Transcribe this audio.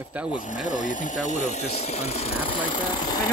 If that was metal, you think that would have just unsnapped like that?